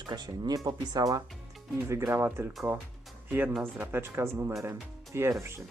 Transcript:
Się nie popisała i wygrała tylko jedna zdrapeczka z numerem pierwszym.